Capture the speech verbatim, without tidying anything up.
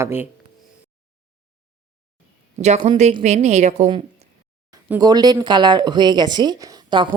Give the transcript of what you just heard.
হবে। যখন দেখবেন এইরকম গোল্ডেন কালার হয়ে গেছে, তখন।